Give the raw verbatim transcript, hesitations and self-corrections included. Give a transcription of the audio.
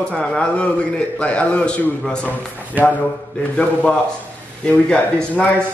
Time. I love looking at, like, I love shoes, bro. So y'all know they double box. Then we got this nice.